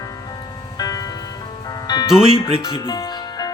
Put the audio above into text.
দুই পৃথিবী।